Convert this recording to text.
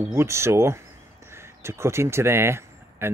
Wood saw to cut into there and